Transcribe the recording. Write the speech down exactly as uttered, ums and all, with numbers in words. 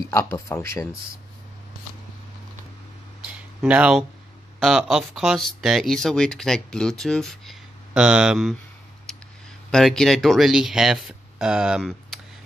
Upper functions. Now, uh, of course, there is a way to connect Bluetooth, um, but again, I don't really have um,